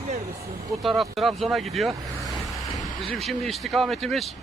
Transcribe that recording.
Bu taraf Trabzon'a gidiyor. Bizim şimdi istikametimiz.